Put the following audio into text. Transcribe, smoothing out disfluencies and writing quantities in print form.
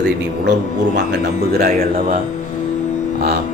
நீ உணர்வுபூர்வமாக நம்புகிறாய் அல்லவா? ஆம்.